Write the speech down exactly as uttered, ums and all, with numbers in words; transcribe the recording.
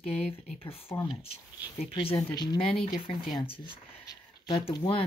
Gave a performance. They presented many different dances, but the one.